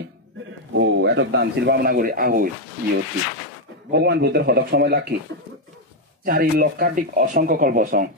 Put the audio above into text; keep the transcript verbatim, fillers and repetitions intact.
ও এত দান শিল ভাবনা করি আহুই ইয়তি ভগবান বুদ্ধের হদক সময় লাখি চারি লক্ষাধিক অসংখ্য কল্পসং।